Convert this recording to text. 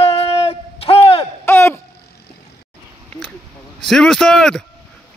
Up. Sim Ustad.